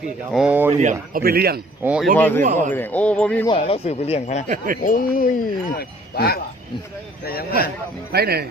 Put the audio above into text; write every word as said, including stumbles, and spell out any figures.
โอ้นี่ว่ะ เอาไปเลี้ยง โอ้อีพ่อซื้องัวไปเลี้ยงโอ้บ่มีงัวเราซื้อไปเลี้ยงพะนะโอ้ย ได้ยังไง ไปไหน